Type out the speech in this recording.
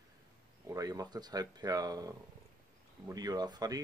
Oder ihr macht es halt per Mutti oder Fadi.